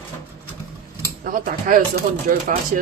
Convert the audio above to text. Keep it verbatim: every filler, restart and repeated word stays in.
然后打开的时候，你就会发现。